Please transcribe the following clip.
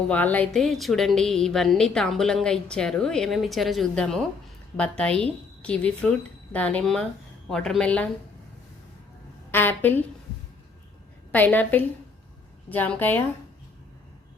వాళ్ళైతే చూడండి ఇవన్నీ తాంబూలంగా ఇచ్చారు. ఏమేమి ఇచ్చారో చూద్దాము. బత్తాయి, కివి ఫ్రూట్, దానిమ్మ, water melon, Apple, pineapple, జామకాయ.